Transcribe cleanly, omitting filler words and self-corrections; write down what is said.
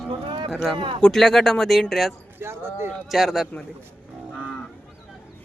राम. कुठल्या गटामध्ये एंट्री आज? चार दात मध्ये.